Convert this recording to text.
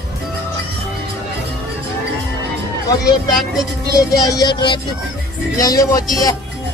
और ये पैंट की छुट्टी लेके आई है डायरेक्ट, यहीं पे पहुंची है।